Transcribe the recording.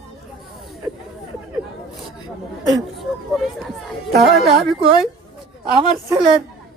তাহলে আমি কই আমার ছেলের।